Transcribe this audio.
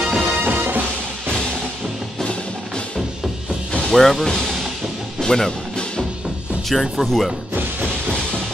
Wherever, whenever, cheering for whoever.